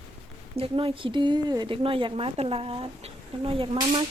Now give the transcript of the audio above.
เด็กน้อยขี้ดื้อเด็กน้อยอยากมาตลาด เด็กน้อยอยากมา